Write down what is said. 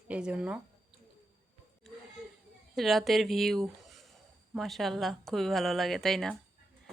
এই জন্য। রাতের ভিউ মাশাআল্লাহ খুবই ভালো লাগে, তাই না?